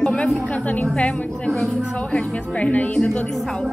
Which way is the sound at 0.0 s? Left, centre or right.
Centre.